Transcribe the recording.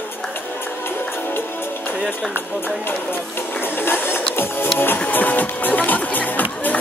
Це якась баба Яга.